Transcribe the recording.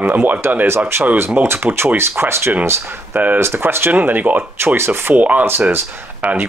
And what I've done is I've chose multiple choice questions. There's the question, then you've got a choice of 4 answers, and you've